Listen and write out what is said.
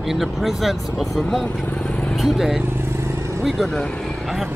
In the presence of a monk, today I have.